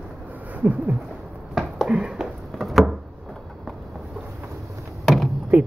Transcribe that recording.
ติด